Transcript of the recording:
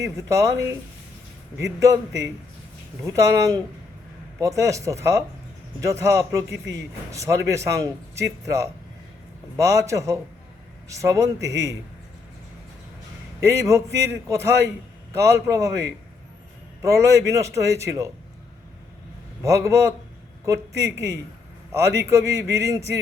ভূতানি ভিদ্যন্তে ভূতানাং পতয়স্তথা যথা প্রকৃতি সর্বেষাং চিত্রা বাচঃ স্রবন্তি। এই ভক্তির কথাই কাল প্রভাবে প্রলয়ে বিনষ্ট হয়েছিল। ভগবত কর্তৃকই আদিকবি বিরিঞ্চির।